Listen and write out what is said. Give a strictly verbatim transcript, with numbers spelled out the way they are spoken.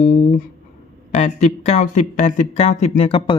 แปดสิบเก้าสิบแปดสิบเก้าสิบเนี่ยก็เปิด